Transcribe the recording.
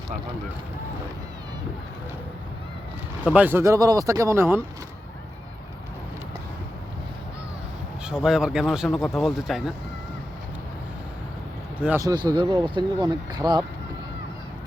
তো ভাই, সৌদি আরবের অবস্থা কেমন এখন? সবাই আবার ক্যামেরার সামনে কথা বলতে চায় না। তো আসলে সৌদি আরবের অবস্থা কিন্তু অনেক খারাপ।